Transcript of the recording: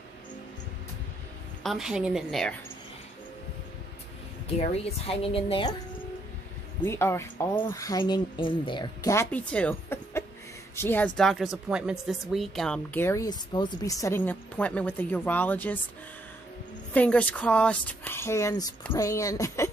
I'm hanging in there. Gary is hanging in there. We are all hanging in there. Gappy too. She has doctor's appointments this week. Gary is supposed to be setting an appointment with a urologist. Fingers crossed, hands praying.